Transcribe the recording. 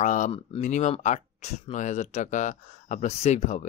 Minimum 8-9 হাজার টাকা আপনার সেভ হবে।